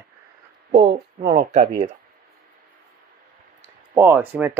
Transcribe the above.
Boh, non l'ho capito. Poi si mette.